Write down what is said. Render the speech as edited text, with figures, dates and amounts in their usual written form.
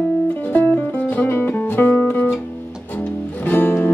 (no speech)